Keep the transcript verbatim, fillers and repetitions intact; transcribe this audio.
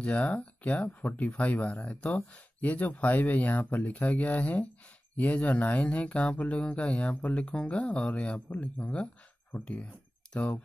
जा क्या forty five आ रहा है। तो ये जो फाइव है यहाँ पर लिखा गया है, ये जो नाइन है कहाँ पर लिखूंगा, यहाँ पर लिखूंगा और यहाँ पर लिखूंगा फोर्टी फाइव। तो।